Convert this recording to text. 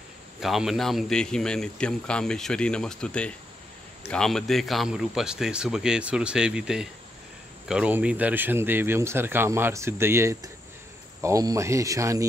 कामनां देहि मे नित्यं कामेश्वरी नमस्तुते। कामदे कामरूपस्ते सुभगे सुरसेविते। करोमि दर्शन देव्यं सरकामार सिद्धयेत्। ओम महेशानी।